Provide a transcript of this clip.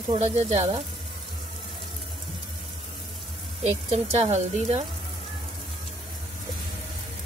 تھوڑا جیہا زیادہ، 1 چمچہ ہلدی دا۔